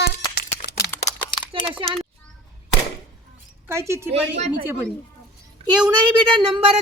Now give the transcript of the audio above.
ચલો, શાંત. કઈ ચિઠ્ઠી પડી? નીચે પડી. એવું નહીં બેટા, નંબર.